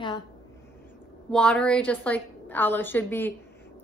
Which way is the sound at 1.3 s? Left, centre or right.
Centre.